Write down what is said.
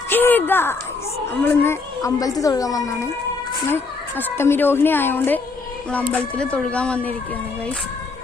Hey guys, നമ്മളിന്ന് അമ്പലത്തിൽ തൊഴുകാൻ വന്നാണ്. ഇന്ന് അഷ്ടമി രോഹിണി ആയതുകൊണ്ട് നമ്മൾ അമ്പലത്തിൽ തൊഴുകാൻ വന്നിരിക്കുകയാണ് ഗൈസ്.